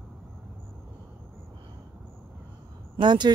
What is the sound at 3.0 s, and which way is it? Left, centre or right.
Speech, right.